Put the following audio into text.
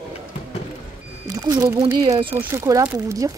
Du coup, je rebondis sur le chocolat pour vous dire.